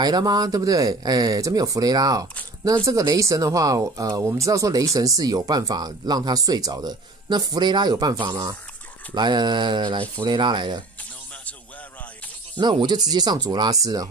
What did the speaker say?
来了吗？对不对？哎，这边有弗雷拉哦。那这个雷神的话，我们知道说雷神是有办法让他睡着的。那弗雷拉有办法吗？来来来来来，弗雷拉来了。那我就直接上佐拉斯了。